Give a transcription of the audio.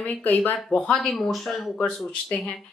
में कई बार बहुत इमोशनल होकर सोचते हैं।